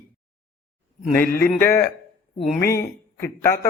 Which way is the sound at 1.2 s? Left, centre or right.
Left.